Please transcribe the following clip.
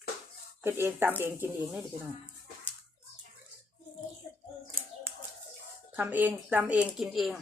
เฮ็ดเองตำเองกินเองนี่ดิพี่น้อง ทำเองตำเองกินเอง